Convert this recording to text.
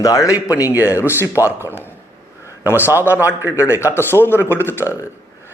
இந்த அழைப்பை நீங்க ருசி பார்க்கணும். நம்ம சாதாரண ஆட்கள் கிடையாது. கர்த்தர் சுதந்திரம் கொடுத்துட்டாரு.